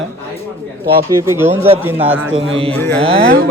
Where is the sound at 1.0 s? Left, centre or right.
Centre.